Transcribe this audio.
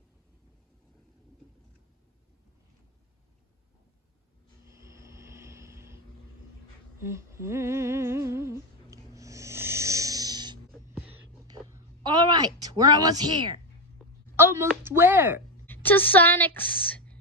All right, we're almost here. Almost where? To Sonic's.